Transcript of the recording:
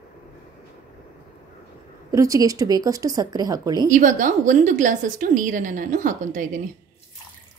ರುಚಿಗೆ ಎಷ್ಟು ಬೇಕೋ ಅಷ್ಟು ಸಕ್ಕರೆ ಹಾಕೊಳ್ಳಿ. ಇವಾಗ 1 ಗ್ಲಾಸಷ್ಟು ನೀರನ್ನು ನಾನು ಹಾಕೊತಾ ಇದ್ದೀನಿ.